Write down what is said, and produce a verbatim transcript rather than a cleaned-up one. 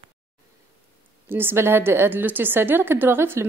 بالنسبة لهاد هاد اللوتيس هادي راه كديروها غير في.